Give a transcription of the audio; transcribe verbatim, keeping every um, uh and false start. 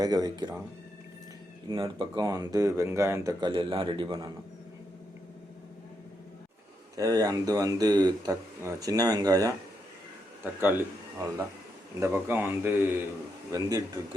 வேக வைக்கிறோம். இன்னொரு பக்கம் வந்து வெங்காயம், தக்காளி எல்லாம் ரெடி பண்ணணும். தேவையானது வந்து தக் சின்ன வெங்காயம், தக்காளி, அவ்வளோதான். இந்த பக்கம் வந்து வெந்துட்டுருக்கு.